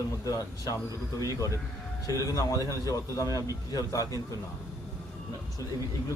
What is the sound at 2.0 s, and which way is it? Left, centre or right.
A man's voice, left.